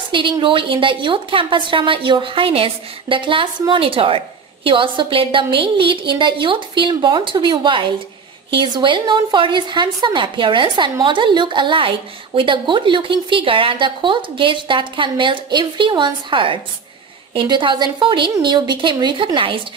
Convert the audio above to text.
Leading role in the youth campus drama Your Highness, the Class Monitor. He also played the main lead in the youth film Born to be Wild. He is well known for his handsome appearance and model look alike, with a good-looking figure and a cold gaze that can melt everyone's hearts. In 2014, Niu became recognized.